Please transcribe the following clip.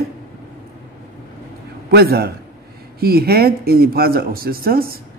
Whether he had any brother or sisters.